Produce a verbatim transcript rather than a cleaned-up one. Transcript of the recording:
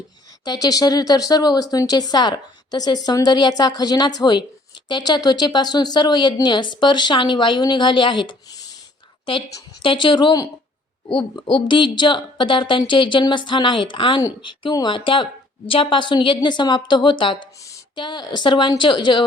त्याचे शरीर तर सर्व वस्तूंचे सार तसेच सौंदर्याचा खजिनाच होय. त्याच्या त्वचेपासून सर्व यज्ञ, स्पर्श आणि वायू निघाले आहेत. त्या त्याचे रोम उब उद्भिज्ज पदार्थांचे जन्मस्थान आहेत आणि किंवा त्या ज्यापासून यज्ञ समाप्त होतात त्या सर्वांचे ज.